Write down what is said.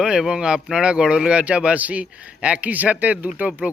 এবং আপনারা গরলগাছাবাসী একই সাথে দুটো।